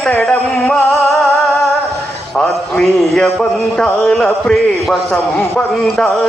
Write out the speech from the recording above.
తడమ్మా ఆత్మీయ బంధాల ప్రేమ సంబంధాల.